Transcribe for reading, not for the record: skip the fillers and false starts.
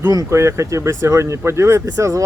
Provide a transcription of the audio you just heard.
Думкою я хотів би сьогодні поділитися з